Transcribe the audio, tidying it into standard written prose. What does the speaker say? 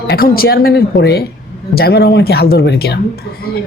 এখন চেয়ারম্যানের পরে জাইমা রহমান কি হাল ধরবেন কিনা?